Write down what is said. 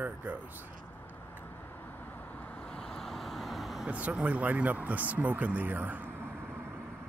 There it goes. It's certainly lighting up the smoke in the air.